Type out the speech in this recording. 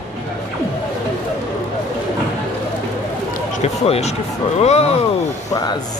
Acho que foi, acho que foi. Oh, quase.